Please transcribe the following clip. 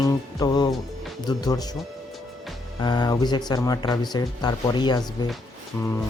তো দুর্ধর্ষ, Abhishek Sharma, Travis head, তারপরেই আসবে।